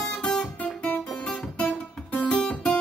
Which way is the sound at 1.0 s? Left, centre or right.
Left.